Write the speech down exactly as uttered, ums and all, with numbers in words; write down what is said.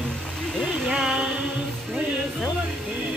И ясные зорьки.